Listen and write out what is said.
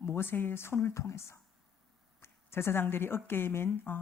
모세의 손을 통해서 제사장들이 어깨에 맨